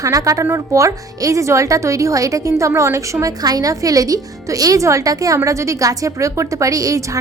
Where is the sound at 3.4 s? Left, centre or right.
Right.